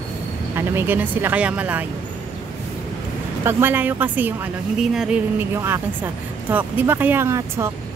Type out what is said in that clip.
Ano, may ganun sila kaya malayo. Pag malayo kasi yung ano, hindi naririnig yung aking sa talk. Di ba kaya nga talk?